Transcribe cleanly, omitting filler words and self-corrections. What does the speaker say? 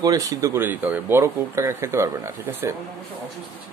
করে সিদ্ধ করে দিতে হবে, বড় কবুতরটা খেতে পারবে না, ঠিক আছে?